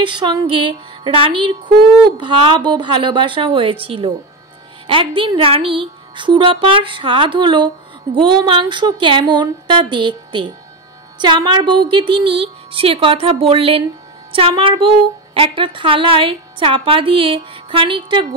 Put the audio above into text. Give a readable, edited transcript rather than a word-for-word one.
সঙ্গে রানীর খুব ভাব ও ভালোবাসা হয়েছিল। একদিন রানী সুরপার স্বাদ হলো গো মাংস কেমন তা দেখতে। চামার বউকে তিনি সে কথা বললেন। চামার বউ একটা থালায় চাপা দিয়ে খানিকটা।